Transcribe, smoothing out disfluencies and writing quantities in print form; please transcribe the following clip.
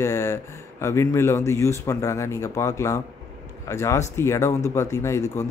விண்மில்லை வந்து யூஸ் பண்ணுறாங்க. நீங்கள் பார்க்கலாம். ஜாஸ்தி இடம் வந்து பார்த்திங்கன்னா இதுக்கு வந்து.